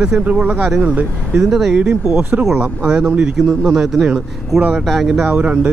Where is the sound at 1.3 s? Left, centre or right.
Centre.